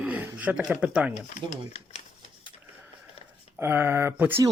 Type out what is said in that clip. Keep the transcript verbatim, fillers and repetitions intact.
Ще таке питання. Давайте. Е, по цій